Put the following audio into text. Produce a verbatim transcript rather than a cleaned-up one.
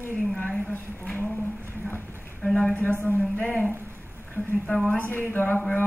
일인가 해가지고 제가 연락을 드렸었는데 그렇게 됐다고 하시더라고요.